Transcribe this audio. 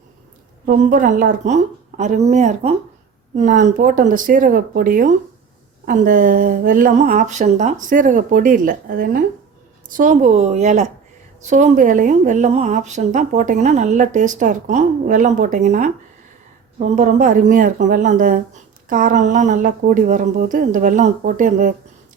ரொம்ப நல்லாயிருக்கும், அருமையாக இருக்கும். நான் போட்ட அந்த சீரக பொடியும் அந்த வெல்லமும் ஆப்ஷன் தான். சீரக பொடி இல்லை, அது என்ன, சோம்பு இலை. சோம்பு இலையும் வெல்லமும் ஆப்ஷன் தான். போட்டிங்கன்னா நல்லா டேஸ்ட்டாக இருக்கும். வெல்லம் போட்டிங்கன்னா ரொம்ப ரொம்ப அருமையாக இருக்கும். வெல்லம் அந்த காரம்லாம் நல்லா கூடி வரும்போது இந்த வெல்லம் போட்டு அந்த.